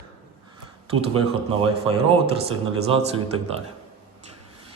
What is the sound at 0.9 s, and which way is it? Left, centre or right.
A man's voice, centre.